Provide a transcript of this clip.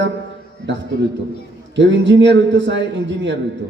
Doctor হইতো, কেউ engineer হইতো চায়, ইঞ্জিনিয়ার হইতো।